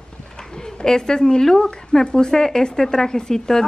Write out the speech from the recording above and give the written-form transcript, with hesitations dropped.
Este es mi look. Me puse este trajecito.